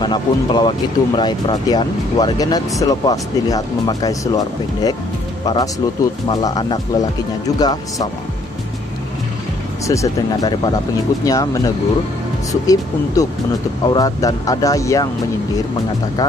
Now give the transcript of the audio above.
Bagaimanapun pelawak itu meraih perhatian warganet selepas dilihat memakai seluar pendek, paras lutut, malah anak lelakinya juga sama. Sesetengah daripada pengikutnya menegur Shuib untuk menutup aurat dan ada yang menyindir mengatakan.